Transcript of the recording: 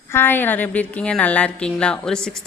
Hi, எல்லோரும் எப்படி இருக்கீங்க? நல்லா இருக்கீங்களா? ஒரு 6